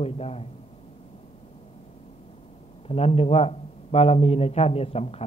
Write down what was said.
วยได้ ฉะนั้นจึงว่าบารมีในชาตินี้สำคัญ